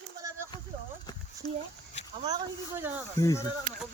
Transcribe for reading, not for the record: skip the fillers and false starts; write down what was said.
আমাৰ আকৌ সি কি কয় জানা?